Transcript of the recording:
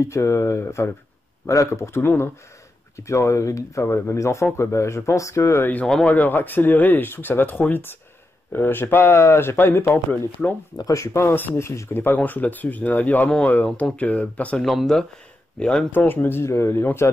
Enfin, voilà, quoi, pour tout le monde, hein, qui enfin, voilà, même les enfants, quoi, bah, je pense que ils ont vraiment accéléré et je trouve que ça va trop vite. J'ai pas aimé par exemple les plans. Après, je suis pas un cinéphile, je connais pas grand chose là-dessus. Je donne un avis vraiment en tant que personne lambda. Mais en même temps, je me dis, les gens qui regardent